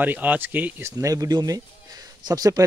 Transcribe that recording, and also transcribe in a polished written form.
हमारे आज के इस नए वीडियो में। सबसे पहले।